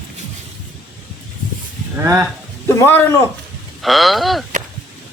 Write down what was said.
হ্যাঁ, তুই মর নো।